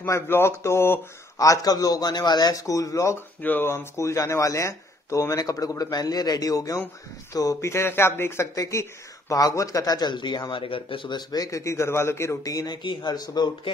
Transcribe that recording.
My vlog. तो आज का व्लॉग आने वाला है स्कूल व्लॉग, जो हम स्कूल जाने वाले हैं। तो मैंने कपड़े कपड़े पहन लिए, रेडी हो गया हूँ। तो पीछे जैसे आप देख सकते हैं कि भागवत कथा चल रही है हमारे घर पे सुबह सुबह, क्योंकि घर वालों की रूटीन है कि हर सुबह उठ के।